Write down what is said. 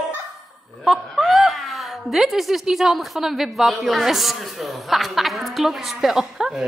Dit is dus niet handig van een wipwap, jongens. Het klokkenspel.